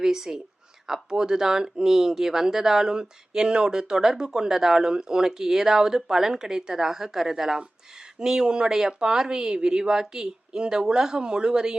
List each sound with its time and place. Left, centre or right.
0.0 s speech: centre